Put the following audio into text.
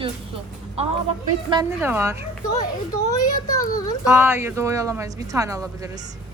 Diyorsun. Aa bak Batman'li de var. Doğuya da alalım. Hayır, Doğu'yu alamayız. Bir tane alabiliriz.